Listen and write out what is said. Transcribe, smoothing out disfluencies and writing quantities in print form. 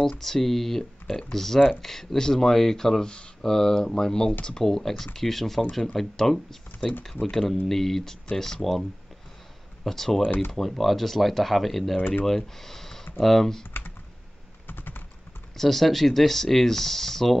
Multi-exec. This is my kind of my multiple execution function. I don't think we're going to need this one at all at any point, but I just like to have it in there anyway. So essentially this is sort